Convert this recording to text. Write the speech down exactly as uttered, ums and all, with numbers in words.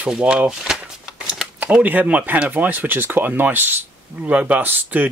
For a while. I already had my PanaVise, which is quite a nice, robust, sturdy